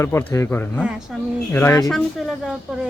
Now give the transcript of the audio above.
পর থেকে করেন না? হ্যাঁ, স্বামী এর আগে স্বামী চলে যাওয়ার পরে।